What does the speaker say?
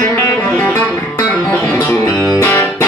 (no speech)